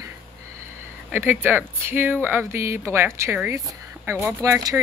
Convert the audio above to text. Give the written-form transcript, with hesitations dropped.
I picked up two of the black cherries. I love black cherry.